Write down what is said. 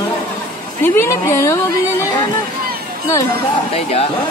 Ini binip ya, mobilnya nih, anu. Nol. Santai aja.